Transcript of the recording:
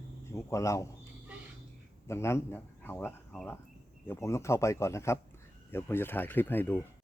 หิวกว่าเรา ดังนั้นเนี่ยเห่าละเห่าละ เดี๋ยวผมต้องเข้าไปก่อนนะครับ เดี๋ยวผมจะถ่ายคลิปให้ดู